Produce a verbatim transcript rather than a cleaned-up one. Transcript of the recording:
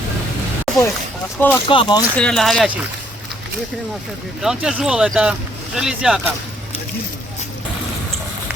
Осколок каба, он реально горячий. Да он тяжелый, это железяка.